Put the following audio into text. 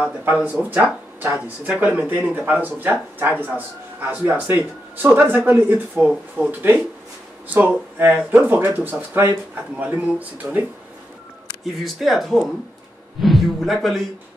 The balance of charges. It's actually maintaining the balance of charges as we have said. So that is actually it for today. So don't forget to subscribe at Mwalimu Sitonik. If you stay at home, you will actually